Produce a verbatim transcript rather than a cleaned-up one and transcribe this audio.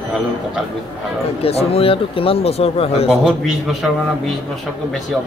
ভাল হ'ল, কঁকাল বিষ ভাল হ'ল। কেঁচুমূৰীয়াটো কিমান বছৰৰ পৰা হৈ আছে? বহুত বিছ বছৰমানৰ, বিছ বছৰতকৈ বেছি।